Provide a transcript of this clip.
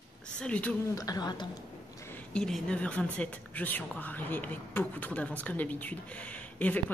Salut tout le monde, alors attends, il est 9h27, je suis encore arrivée avec beaucoup trop d'avance comme d'habitude. Et avec moi.